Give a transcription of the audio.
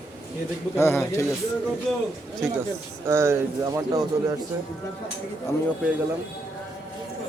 হ্যাঁ হ্যাঁ, ঠিক আছে, ঠিক আছে। এই যে আমারটাও চলে আসছে, আমিও পেয়ে গেলাম।